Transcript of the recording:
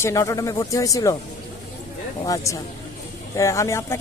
সে নটরডেমে ভর্তি হয়েছিল? ও আচ্ছা, আমি আপনাকে।